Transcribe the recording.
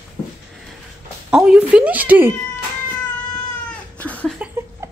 Oh, you finished it.